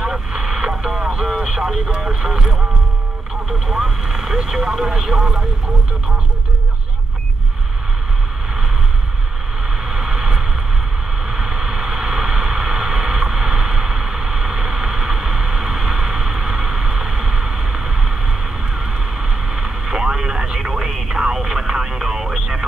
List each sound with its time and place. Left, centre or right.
0.0 s radio: centre
2.0 s speech: centre
9.8 s vehicle: centre
11.2 s a sound: centre
18.8 s vehicle: centre
21.1 s a sound: centre